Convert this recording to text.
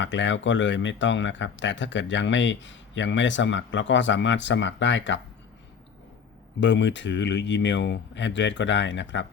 ครแล้วก็เลยไม่ต้องนะครับ แต่ถ้าเกิดยังไม่ได้สมัครเราก็สามารถสมัครได้กับ เบอร์มือถือหรืออีเมล address ก็ได้นะครับ